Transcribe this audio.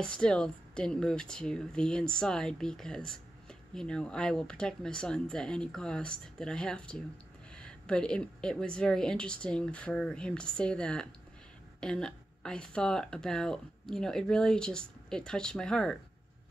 I still didn't move to the inside because, you know, I will protect my sons at any cost that I have to. But it was very interesting for him to say that. And I thought about, you know, it really just, it touched my heart.